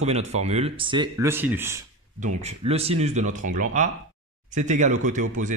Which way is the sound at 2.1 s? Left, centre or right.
Right.